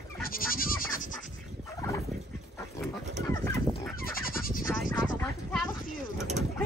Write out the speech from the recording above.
Got the work of cattle shoes.